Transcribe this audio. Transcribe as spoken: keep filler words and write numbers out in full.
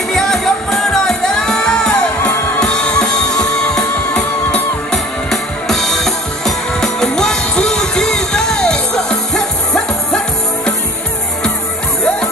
เมียยกมือหน่อยแล้ว One two three.